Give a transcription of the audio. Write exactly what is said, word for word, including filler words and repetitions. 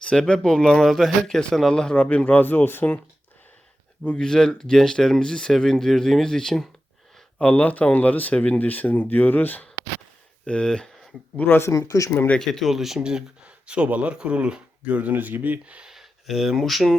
Sebep olanlarda herkesten Allah Rabbim razı olsun. Bu güzel gençlerimizi sevindirdiğimiz için Allah da onları sevindirsin diyoruz. Ee, burası kış memleketi olduğu için bizim sobalar kurulu gördüğünüz gibi. Ee, Muş'un.